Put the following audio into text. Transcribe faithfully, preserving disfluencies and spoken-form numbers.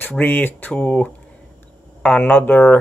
Three to another.